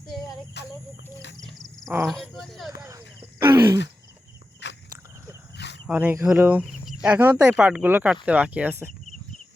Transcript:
ও অনেক হলো, এখনও তো এই পাটগুলো কাটতে বাকি আছে।